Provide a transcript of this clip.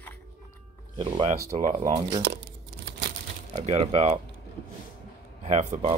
It'll last a lot longer. I've got about half the bottle.